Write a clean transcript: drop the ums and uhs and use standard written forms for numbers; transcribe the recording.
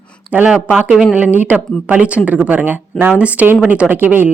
நல்லா பார்க்கவே நல்லா நீட்டாக பளிச்சுன்னு இருக்குது பாருங்கள். நான் வந்து ஸ்டெயின் பண்ணி துடைக்கவே இல்லை.